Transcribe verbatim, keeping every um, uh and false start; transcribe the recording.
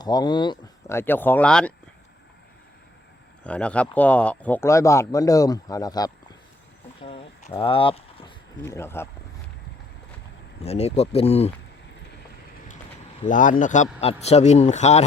ของอ่าเจ้าของร้าน อ่านะครับ ก็หกร้อยบาทเหมือนเดิมอ่านะครับ ครับ นี่นะครับ อันนี้ก็เป็น ร้านนะครับ อัศวินค้า